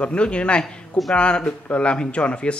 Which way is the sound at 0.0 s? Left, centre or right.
Left.